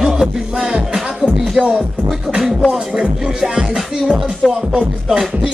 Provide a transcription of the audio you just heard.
You could be mine, I could be yours, we could be one, but in the future I ain't see one, so I'm focused on.